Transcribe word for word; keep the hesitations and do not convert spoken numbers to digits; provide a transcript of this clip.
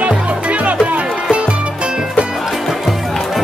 Curtir, meu pai!